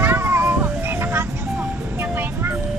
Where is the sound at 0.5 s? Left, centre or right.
Right.